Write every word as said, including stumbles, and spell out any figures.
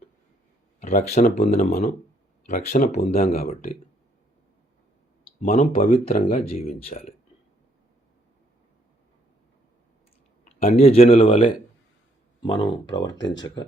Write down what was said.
రక్షణ పొందిన మనం రక్షణ పొందాం కాబట్టి మనం పవిత్రంగా జీవించాలి. అన్యజనుల వలె మనం ప్రవర్తించక.